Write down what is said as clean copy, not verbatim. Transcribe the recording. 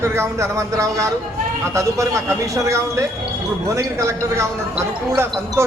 గా ఉండే హనుమంతరావు గారు, ఆ తదుపరి మా కమిషనర్గా ఉండే, ఇప్పుడు భువనగిరి కలెక్టర్గా ఉన్నాడు. తను కూడా.